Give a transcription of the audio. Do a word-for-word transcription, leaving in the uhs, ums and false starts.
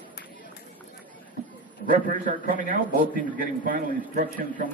Referees are coming out. Both teams getting final instructions from.